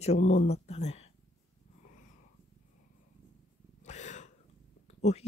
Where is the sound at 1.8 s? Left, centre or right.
Left.